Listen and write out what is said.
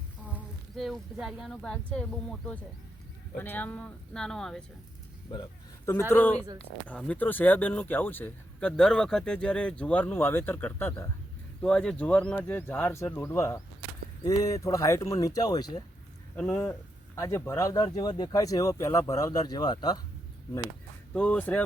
જે જાળિયાનો ભાગ છે એ બહુ મોટો છે અને આમ નાનો આવે છે. બરાબર. તો મિત્રો, સારું result છે. હા મિત્રો, શ્રેયાબેનનું કહેવું છે કે દર વખતે જ્યારે જુવારનું વાવેતર કરતા હતા તો આ જે જુવારના જે ઝાડ છે, ડોડવા, એ થોડા હાઇટમાં નીચા હોય છે અને આ જે ભરાવદાર જેવા દેખાય છે એવા પહેલાં ભરાવદાર જેવા હતા નહીં. તો શ્રેયા.